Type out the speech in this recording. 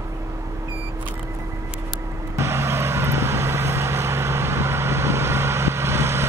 (no speech)